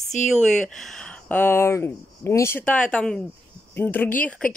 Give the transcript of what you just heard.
Силы, не считая там других.